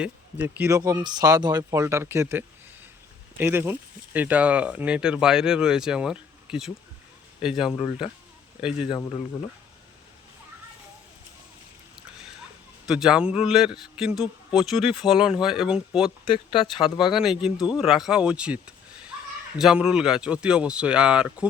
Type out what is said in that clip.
যে কীরকম স্বাদ হয় ফলটার খেতে। এই দেখুন, এটা নেটের বাইরে রয়েছে আমার কিছু, এই জামরুলটা, এই যে জামরুলগুলো। তো জামরুলের কিন্তু প্রচুরই ফলন হয় এবং প্রত্যেকটা ছাদ বাগানেই কিন্তু রাখা উচিত জামরুল গাছ অতি অবশ্যই। আর খুব।